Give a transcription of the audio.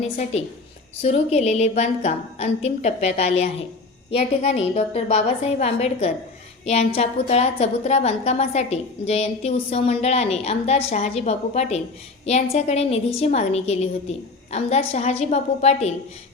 साठी सुरू केलेले बांधकाम अंतिम टप्प्यात आले आहे. या ठिकाणी डॉक्टर बाबासाहेब आंबेडकर यांच्या पुतळा चबुतरा बांधकामासाठी जयंती उत्सव मंडळाने आमदार शहाजी बापू पाटील यांच्याकडे निधीची मागणी केली होती. आमदार शहाजी बापू पाटील.